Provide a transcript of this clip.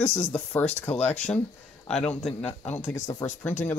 This is the first collection. I don't think it's the first printing of